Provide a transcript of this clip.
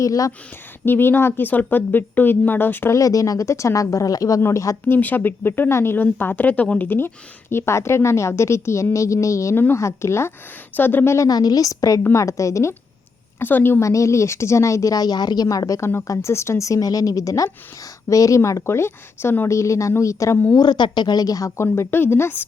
ಇಲ್ಲ ನೀವೇನೋ ಹಾಕಿ ಸ್ವಲ್ಪ ಹೊತ್ತು ಬಿಟ್ಟು ಇದು ಮಾಡೋ ಅಷ್ಟರಲ್ಲಿ ಅದೇನಾಗುತ್ತೆ, ಚೆನ್ನಾಗಿ ಬರೋಲ್ಲ. ಇವಾಗ ನೋಡಿ, 10 ನಿಮಿಷ ಬಿಟ್ಬಿಟ್ಟು ನಾನು ಇಲ್ಲೊಂದು ಪಾತ್ರೆ ತೊಗೊಂಡಿದ್ದೀನಿ. ಈ ಪಾತ್ರೆಗೆ ನಾನು ಯಾವುದೇ ರೀತಿ ಎಣ್ಣೆ ಗಿಣ್ಣೆ ಏನನ್ನೂ ಹಾಕಿಲ್ಲ. ಸೊ ಅದ್ರ ಮೇಲೆ ನಾನಿಲ್ಲಿ ಸ್ಪ್ರೆಡ್ ಮಾಡ್ತಾಯಿದ್ದೀನಿ. ಸೊ ನೀವು ಮನೆಯಲ್ಲಿ ಎಷ್ಟು ಜನ ಇದ್ದೀರಾ, ಯಾರಿಗೆ ಮಾಡಬೇಕನ್ನೋ ಕನ್ಸಿಸ್ಟೆನ್ಸಿ ಮೇಲೆ ನೀವು ಇದನ್ನು ವೇರಿ ಮಾಡ್ಕೊಳ್ಳಿ. ಸೊ ನೋಡಿ, ಇಲ್ಲಿ ನಾನು ಈ ಥರ 3 ತಟ್ಟೆಗಳಿಗೆ ಹಾಕ್ಕೊಂಡ್ಬಿಟ್ಟು ಇದನ್ನು.